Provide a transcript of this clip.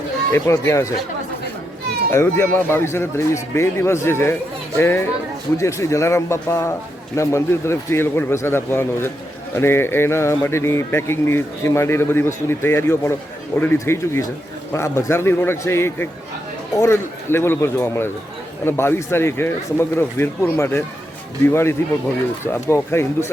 એ પણ ત્યાં છે. અયોધ્યામાં 22 અને 23 2 દિવસ જે છે એ પૂજ્ય શ્રી જલારામ બાપાના મંદિર તરફથી એ લોકોને પ્રસાદ આપવાનો છે અને એના માટેની પેકિંગની માંડીને બધી વસ્તુની તૈયારીઓ પણ ઓલરેડી થઈ ચૂકી છે. પણ આ બજારની રોનક છે એ કંઈક ઓર લેવલ ઉપર જોવા મળે છે અને 22 તારીખે સમગ્ર વીરપુર માટે દિવાળીથી પણ ભવ્ય ઉત્સવ, આમ તો આખા હિન્દુસ્તાન.